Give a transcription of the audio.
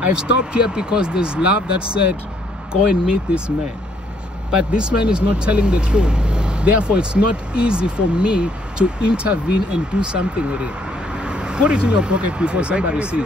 I've stopped here because there's love that said, go and meet this man. But this man is not telling the truth. Therefore, it's not easy for me to intervene and do something with it. Put it in your pocket before somebody sees.